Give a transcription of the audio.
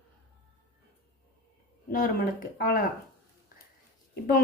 இன்னொரு மடக்கு, அவ்வளோதான். இப்போ.